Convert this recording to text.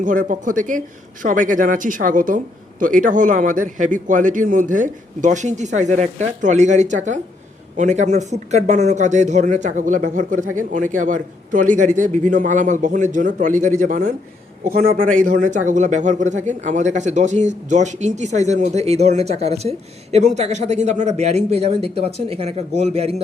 ঘরের পক্ষ থেকে সবাইকে জানাচ্ছি স্বাগতম। তো এটা হলো আমাদের হেভি কোয়ালিটির মধ্যে 10 ইঞ্চি সাইজের একটা ট্রলি গাড়ির চাকা। অনেকে আপনার ফুডকার্ট বানানোর কাজে এই ধরনের চাকাগুলো ব্যবহার করে থাকেন। অনেকে আবার ট্রলি গাড়িতে বিভিন্ন মালামাল বহনের জন্য ট্রলি গাড়ি যে বানান, ওখানেও আপনারা এই ধরনের চাকাগুলো ব্যবহার করে থাকেন। আমাদের কাছে 10 ইঞ্চি সাইজের মধ্যে এই ধরনের চাকা আছে এবং চাকার সাথে কিন্তু আপনারা বেয়ারিং পেয়ে যাবেন। দেখতে পাচ্ছেন এখানে একটা গোল বেয়ারিং।